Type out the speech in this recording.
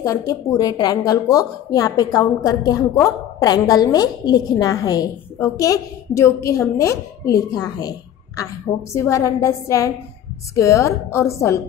करके पूरे ट्रायंगल को यहाँ पे काउंट करके हमको ट्रायंगल में लिखना है। ओके, जो कि हमने लिखा है। I hope you are understand. Square और